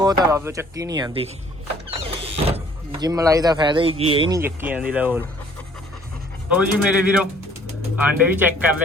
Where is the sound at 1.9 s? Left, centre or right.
Centre.